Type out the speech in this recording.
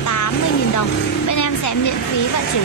80.000 đồng. Bên em sẽ miễn phí vận chuyển.